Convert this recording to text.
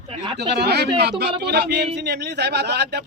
आताची गोष्ट आहे, तुम्हाला बोललो मी. पीएमसी नेमली साहेब, आता अद्याप.